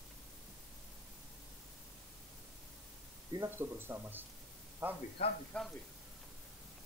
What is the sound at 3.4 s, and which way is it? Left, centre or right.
Speech, right.